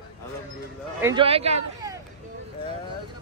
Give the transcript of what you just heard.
Alhamdulillah. Enjoy kan?